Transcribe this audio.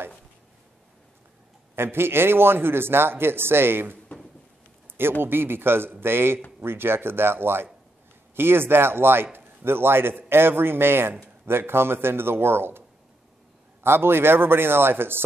And anyone who does not get saved, it will be because they rejected that light. He is that light that lighteth every man that cometh into the world. I believe everybody in their life at